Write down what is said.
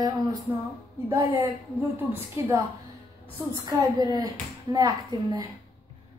Odnosno, i dalje YouTube skida subscribere neaktivne.